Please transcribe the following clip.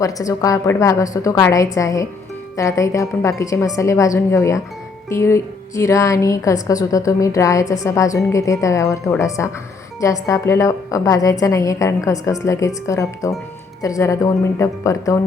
वरचा जो काळपट भाग असतो तो काढायचा आहे. तर आता इथे आपण बाकीचे मसाले भाजून घेऊया. तीळ, जिरा आणि खसखस होता तो मी ड्रायच असा भाजून घेते तव्यावर थोडासा. जास्त आपल्याला भाजायचा नाही आहे, कारण खसखस लगेच करपतो. तर जरा 2 मिनटं परतवून.